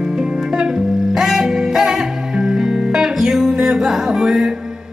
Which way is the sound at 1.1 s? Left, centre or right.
Centre.